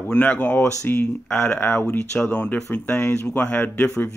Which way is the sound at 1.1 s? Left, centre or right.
Centre.